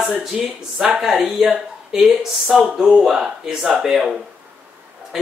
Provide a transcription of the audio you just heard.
De Zacaria e saudou-a Isabel.